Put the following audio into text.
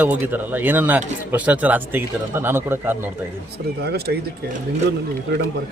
ಹೋಗಿದ್ದಾರಲ್ಲ, ಏನನ್ನ ಭ್ರಷ್ಟಾಚಾರ ಆಚೆ ತೆಗಿತಾರೆ ಅಂತ ನಾನು ಕೂಡ ಕಾದು ನೋಡ್ತಾ ಇದ್ದೀನಿ. ಸರ್, ಇದು ಆಗಸ್ಟ್ 5ಕ್ಕೆ ಬೆಂಗಳೂರಿನಲ್ಲಿ ಫ್ರೀಡಮ್ ಪಾರ್ಕ್.